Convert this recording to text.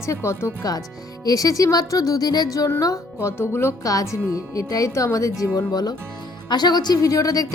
কত কাজ। এসেছি মাত্র দুদিনের জন্য, কতগুলো কাজ নিয়ে। এটাই তো আমাদের জীবন বলো। আশা করছি ভিডিওটা দেখতে।